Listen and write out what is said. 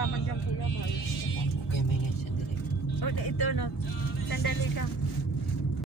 Naman dyan, kuya, maayos. Okay, maingay, sandali. Oh, ito na. Sandali lang.